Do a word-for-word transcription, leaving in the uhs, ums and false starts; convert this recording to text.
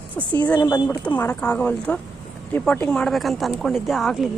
So season ಬಂದ್ಬಿಡ್ತು, ಮಾಡೋಕ್ಕಾಗವಲ್ದು. Reporting ಮಾಡ್ಬೇಕಂತ ಅಂದ್ಕೊಂಡಿದ್ದೆ, ಆಗಲಿಲ್ಲ.